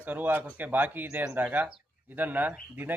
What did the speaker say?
ಕರು ಹಾಕೋಕ್ಕೆ ಬಾಕಿ ಇದೆ ಅಂದಾಗ ಇದನ್ನು ದಿನ.